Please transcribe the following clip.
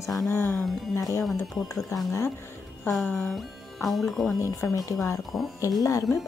நிறையா வந்து போட்டிருக்காங்க. அவங்களுக்கும் வந்து இன்ஃபர்மேட்டிவாக இருக்கும். எல்லாருமே.